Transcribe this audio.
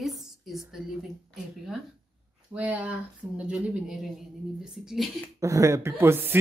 This is the living area where, mnajua living area ni nini basically. People.